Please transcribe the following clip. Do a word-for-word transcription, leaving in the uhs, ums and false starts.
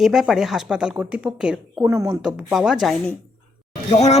এ ব্যাপারে হাসপাতাল কর্তৃপক্ষের কোনো মন্তব্য পাওয়া যায়নি। যখন।